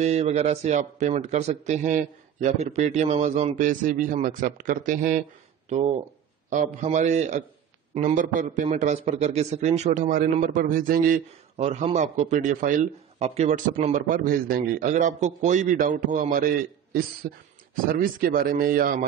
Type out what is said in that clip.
वगैरह से आप पेमेंट कर सकते हैं या फिर पेटीएम, अमेज़न पे से भी हम एक्सेप्ट करते हैं। तो आप हमारे नंबर पर पेमेंट ट्रांसफर करके स्क्रीनशॉट हमारे नंबर पर भेज देंगे और हम आपको पीडीएफ फाइल आपके व्हाट्सएप नंबर पर भेज देंगे। अगर आपको कोई भी डाउट हो हमारे इस सर्विस के बारे में या हमारे।